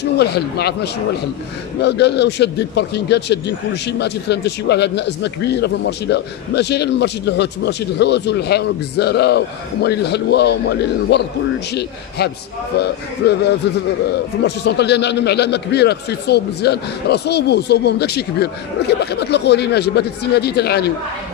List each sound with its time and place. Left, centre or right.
0.0 s a man's voice: left
1.8 s a man's voice: left